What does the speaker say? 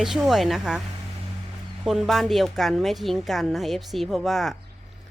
ช่วยนะคะ คนบ้านเดียวกันไม่ทิ้งกันนะคะ FC เพราะว่า